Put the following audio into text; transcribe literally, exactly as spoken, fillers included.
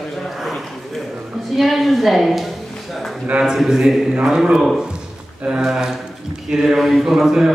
Consigliere Giusei. Grazie Presidente. No, io volevo eh, chiedere un'informazione.